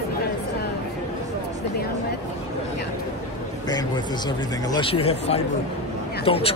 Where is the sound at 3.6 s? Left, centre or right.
Centre.